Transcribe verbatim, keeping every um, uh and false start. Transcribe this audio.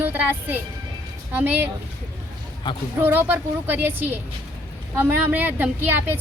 ત્રાસ છે. અમે રોરો પર પૂરું કરીએ છીએ. હમણાં હમણાં ધમકી આપે.